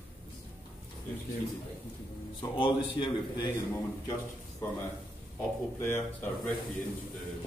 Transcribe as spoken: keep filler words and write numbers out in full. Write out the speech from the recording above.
Thank you. So all this here we're playing at the moment just from a Oppo player directly into the.